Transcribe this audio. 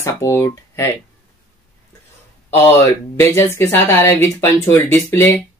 Support है और bezels के साथ आ रहा है with punch hole display.